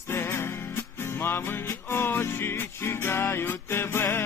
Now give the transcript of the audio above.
Мамині очі чекають тебе.